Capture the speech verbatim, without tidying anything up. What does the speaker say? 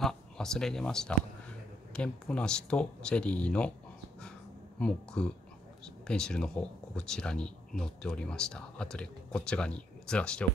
あ、忘れてました。ケンポナシとチェリーの木ペンシルの方、こちらに載っておりました。後でこっち側にずらしてお